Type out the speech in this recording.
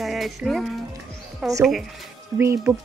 आया इसलिए। So we booked.